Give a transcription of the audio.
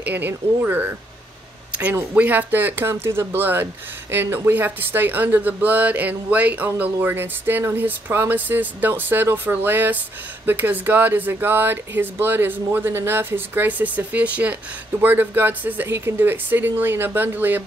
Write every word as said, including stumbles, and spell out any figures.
And in order. And we have to come through the blood, and we have to stay under the blood and wait on the Lord and stand on His promises. Don't settle for less, because God is a God. His blood is more than enough. His grace is sufficient. The Word of God says that He can do exceedingly and abundantly.